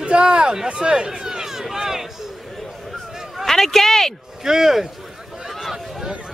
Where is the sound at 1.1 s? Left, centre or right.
Centre.